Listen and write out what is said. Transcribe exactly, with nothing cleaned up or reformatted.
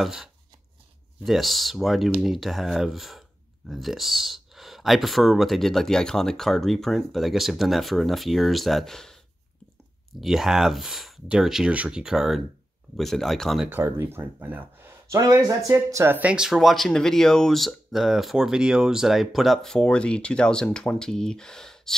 This? Why do we need to have this? I prefer what they did, like the iconic card reprint, but I guess they've done that for enough years that you have Derek Jeter's rookie card with an iconic card reprint by now. So anyways, that's it. Uh, thanks for watching the videos, the four videos that I put up for the two thousand twenty.